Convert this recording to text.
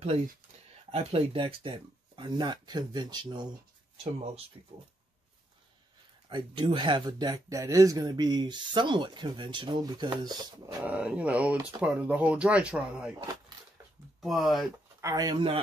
I play decks that are not conventional to most people. I do have a deck that is going to be somewhat conventional because, you know, it's part of the whole Drytron hype. But I am not